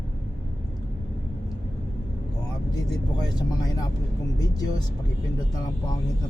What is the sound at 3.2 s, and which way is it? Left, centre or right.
Vehicle, centre.